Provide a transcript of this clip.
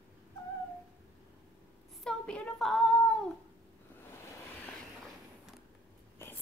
So beautiful.